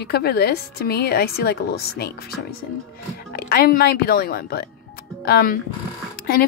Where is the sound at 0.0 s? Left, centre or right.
Left.